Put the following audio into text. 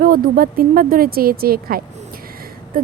ও দুবার তিনবার ধরে চেয়ে চেয়ে খায়। তো।